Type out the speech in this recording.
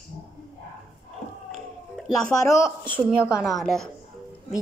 La farò sul mio canale. Vi